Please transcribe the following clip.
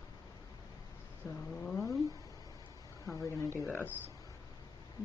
So how are we going to do this?